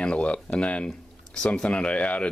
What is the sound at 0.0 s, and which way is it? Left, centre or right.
Speech, left.